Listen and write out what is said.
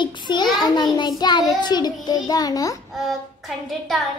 മിക്സിയിൽ നന്നായിട്ട് അരച്ചെടുത്തതാണ്. കണ്ടിട്ടാണ്.